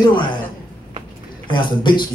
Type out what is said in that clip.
Around, have some big.